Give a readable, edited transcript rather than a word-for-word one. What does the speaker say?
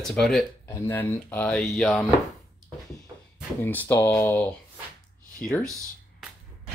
That's about it. And then I install heaters.